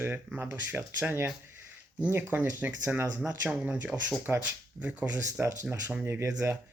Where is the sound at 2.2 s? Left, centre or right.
Right.